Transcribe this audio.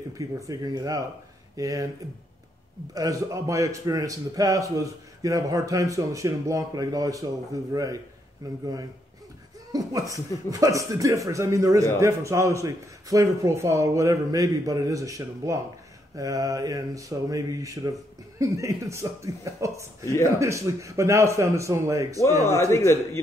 And people are figuring it out. And as my experience in the past was, you'd have a hard time selling a Chenin Blanc, but I could always sell a Vouvray. And I'm going, what's the difference? I mean, there is a difference, obviously, flavor profile or whatever, maybe, but it is a Chenin Blanc. And so maybe you should have named it something else initially. But now it's found its own legs. Well, I think that, you